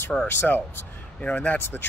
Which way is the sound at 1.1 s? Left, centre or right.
Left.